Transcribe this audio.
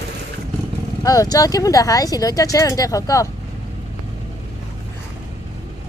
Cho cái vấn đề hãy chỉ lối cho chế làm để khó co.